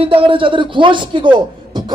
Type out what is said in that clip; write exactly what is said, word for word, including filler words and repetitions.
당하는 자들을 구원시키고 북한.